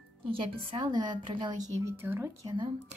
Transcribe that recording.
Я писала и отправляла ей видеоуроки, она